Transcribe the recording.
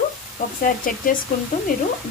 ఒకసారి చెక్ చేసుకుంటూ మీరు.